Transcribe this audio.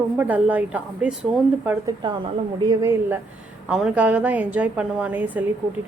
ரொம்ப டல்லாயிட்டான். அப்படியே சோர்ந்து படுத்துக்கிட்டான். அவனால் முடியவே இல்லை. அவனுக்காக தான் என்ஜாய் பண்ணுவானே சொல்லி கூட்டிகிட்டு.